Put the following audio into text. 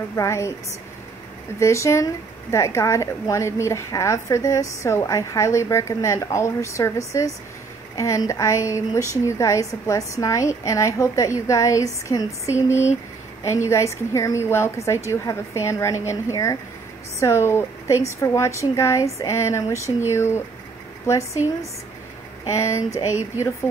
Right vision that God wanted me to have for this. So I highly recommend all her services. And I'm wishing you guys a blessed night. And I hope that you guys can see me and you guys can hear me well, because I do have a fan running in here. So thanks for watching, guys, and I'm wishing you blessings and a beautiful